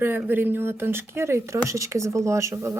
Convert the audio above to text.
Вирівнювала тон шкіри і трошечки зволожувала.